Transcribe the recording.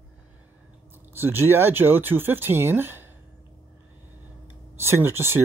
So G.I. Joe 215 Signature